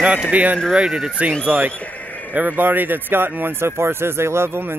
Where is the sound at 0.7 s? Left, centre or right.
Centre.